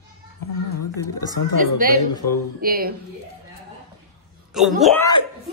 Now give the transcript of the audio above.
I don't know what that is. Some type of baby food. Yeah. What?